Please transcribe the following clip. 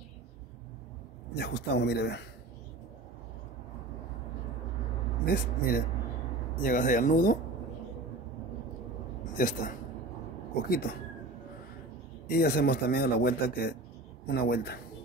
Y ajustamos, mire, vean. ¿Ves? Mire, llegas ahí al nudo. Ya está. Coquito. Y hacemos también la vuelta, que una vuelta.